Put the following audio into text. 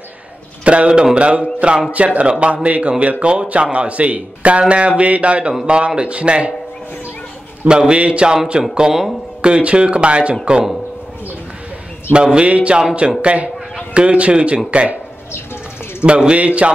ត្រូវតម្រូវត្រង់ចិត្តរបស់នាយកង្វៀលគោចង់ឲ្យស៊ី។ កាលណាវាយដោយដំបងដូច្នេះ បើវាយចំជង្គង់គឺឈឺក្បែរជង្គង់ បើវាយចំចង្កេះគឺឈឺចង្កេះ បើវាយចំ